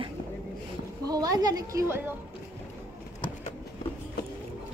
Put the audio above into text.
ভগবান জানে কি হলো।